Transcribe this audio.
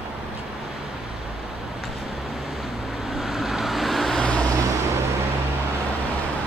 (no speech)